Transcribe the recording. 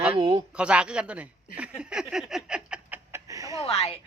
ขาหมู ข้าวสากคือกันตัวนี้ เขาบ่ไหว